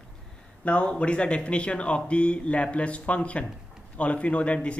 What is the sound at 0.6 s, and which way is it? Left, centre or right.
A man's voice, left.